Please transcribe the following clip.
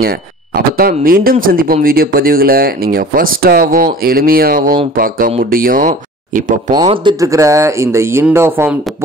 அப்போ தான் மீண்டும் சந்திப்போம் வீடியோ பதிவுகளை நீங்கள் ஃபஸ்ட்டாகவும் எளிமையாகவும் பார்க்க முடியும். இப்போ பார்த்துட்டு இருக்கிற இந்த இண்டோ ஃபார்ம்.